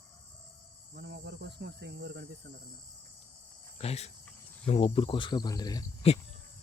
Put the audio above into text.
మనం ఒకరి కోసం వస్తే ఇంకొకరు కనిపిస్తున్నారు. ಗೈಸ್, ನಾವು ಒಬ್ರಿಗೋಸ್ಕರ ಬಂದರೆ.